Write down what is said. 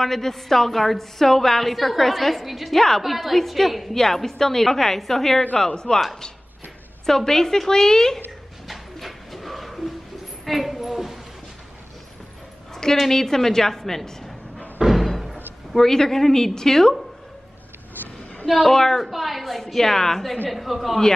Wanted this stall guard so badly for Christmas. We just Yeah, we still need it. Okay, so here it goes. Watch. So basically, hey, whoa. It's gonna need some adjustment. We're either gonna need two. No, or you just buy like chains that can hook on.